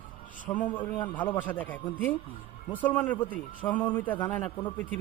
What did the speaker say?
সমপরিমাণ ভালোবাসা দেখায়, কিন্তু মুসলমানের প্রতি সহমর্মিতা জানায় না কোনো পৃথিবী।